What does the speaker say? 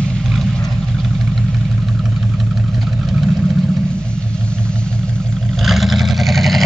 (no speech)